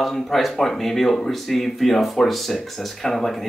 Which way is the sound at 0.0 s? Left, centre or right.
Centre.